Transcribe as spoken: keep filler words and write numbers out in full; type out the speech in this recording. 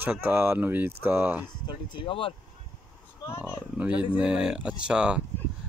छक्का नवीद का और नवीद ने अच्छा।